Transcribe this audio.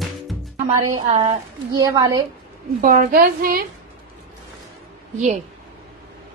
हमारे ये वाले बर्गर्स हैं ये।